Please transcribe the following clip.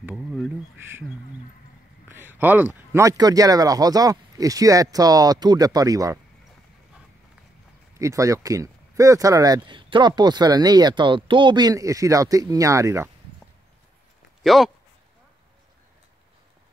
Boldogság. Hallod? Nagykör, gyere vele haza, és jöhetsz a Tour de Paris-val. Itt vagyok kint. Fölszereled, trapolsz vele négyet a Tóbin, és ide a nyárira. Jó?